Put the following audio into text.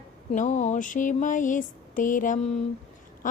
शक्नोषि मयि स्थिरम्।